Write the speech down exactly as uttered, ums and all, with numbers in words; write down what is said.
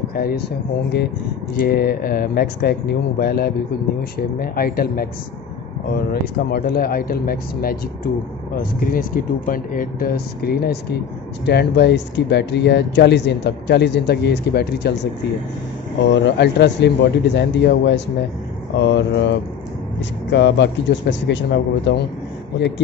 खैरियत से होंगे। ये मैक्स का एक न्यू मोबाइल है, बिल्कुल न्यू शेप में, आईटेल मैक्स, और इसका मॉडल है itel Max Magic two. Screen इसकी two point eight screen है इसकी। स्टैंड बाय इसकी बैटरी है चालीस दिन तक, चालीस दिन तक ये इसकी बैटरी चल सकती है। और ultra slim body design दिया हुआ है इसमें। और इसका बाकी जो स्पेसिफिकेशन मैं आपको बताऊं, ये।